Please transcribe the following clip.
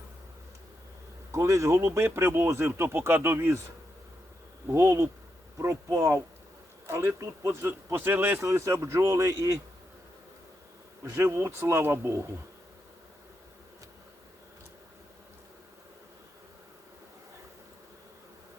Колись голуби привозив, то поки довіз, голуб пропав. Але тут поселилися бджоли і живуть, слава Богу.